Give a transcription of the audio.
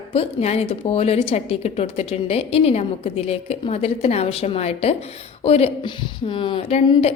ഉപ്പ് ഞാൻ ഇതുപോലൊരു ചട്ടിക്ക് ഇട്ട് കൊടുത്തിട്ടുണ്ട്. ഇനി നമുക്കിതിലേക്ക് മധുരത്തിനാവശ്യമായിട്ട് ഒരു 2